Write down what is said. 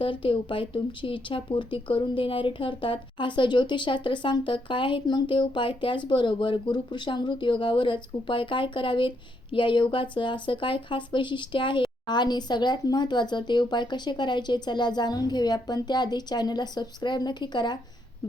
तर ते उपाय तुमची इच्छा पूर्ती करून देणारे ठरतात असं ज्योतिषशास्त्र सांगतं. काय आहेत मग ते उपाय? त्याचबरोबर गुरुपुरुषामृत योगावरच उपाय काय करावेत, या योगाचं असं काय खास वैशिष्ट्य आहे आणि सगळ्यात महत्त्वाचं ते उपाय कसे करायचे, चला जाणून घेऊया. पण त्याआधी चॅनलला सबस्क्राईब नक्की करा.